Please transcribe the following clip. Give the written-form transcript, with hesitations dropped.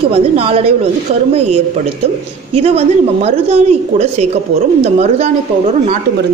வந்து நாளடைவில் வந்து கருமை ஏற்படுத்தும். இதை வந்து நம்ம மருதாணி கூட சேர்க்க போகிறோம். இந்த மருதாணி பவுடரும் நாட்டு மருந்து.